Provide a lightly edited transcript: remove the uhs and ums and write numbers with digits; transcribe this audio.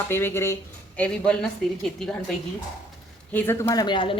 वगैरे अवेलेबल नसतील हे तिघांपैकी, हे जर तुम्हाला मिळालं.